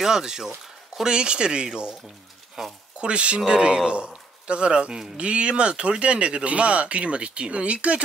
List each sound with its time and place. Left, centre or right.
0.0 s speech: centre
1.0 s speech: right
2.6 s speech: centre
3.0 s speech: right